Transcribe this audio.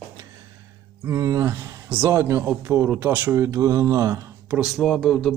Задню опору, та що від двигуна, прослабив.